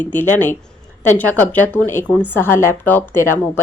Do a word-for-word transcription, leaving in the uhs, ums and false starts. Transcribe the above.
दिल्याने त्यांच्या कब्जातून एकूण सहा लॅपटॉप, तेरा मोबाईल.